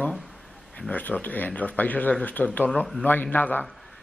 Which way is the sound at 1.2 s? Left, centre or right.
Left.